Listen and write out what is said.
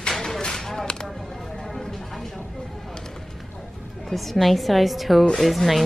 This nice size tote is